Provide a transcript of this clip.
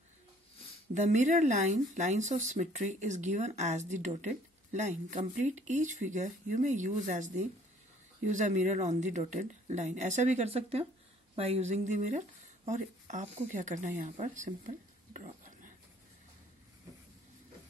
The mirror line, lines of symmetry is given as the dotted line. Complete each figure you may use a mirror on the dotted line. ऐसा भी कर सकते हो by using the mirror. और आपको क्या करना है, यहाँ पर सिंपल ड्रॉ करना है।